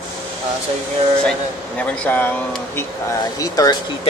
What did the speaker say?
So yung Meron siyang heater.